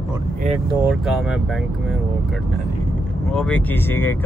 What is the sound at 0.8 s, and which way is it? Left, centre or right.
Speech, centre.